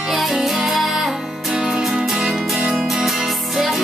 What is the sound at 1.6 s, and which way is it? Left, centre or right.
Music, centre.